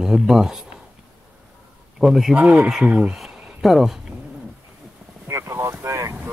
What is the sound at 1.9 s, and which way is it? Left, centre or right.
Speech, centre.